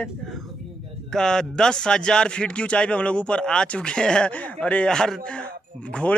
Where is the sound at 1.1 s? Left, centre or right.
Centre.